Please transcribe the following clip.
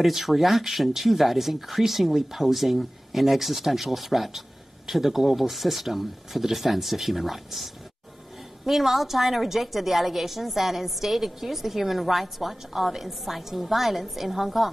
But its reaction to that is increasingly posing an existential threat to the global system for the defense of human rights. Meanwhile, China rejected the allegations and instead accused the Human Rights Watch of inciting violence in Hong Kong.